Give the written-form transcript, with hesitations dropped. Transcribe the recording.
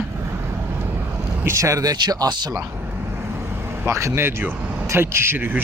İçerideki asıla. Bakın ne diyor? Tek kişilik.